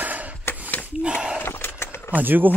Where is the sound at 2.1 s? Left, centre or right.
Right.